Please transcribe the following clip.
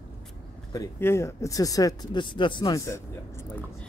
Three. Yeah, it's a set. That's nice. Set, yeah, like this.